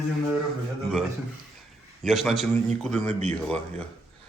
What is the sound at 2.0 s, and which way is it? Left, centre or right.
A man's voice, centre.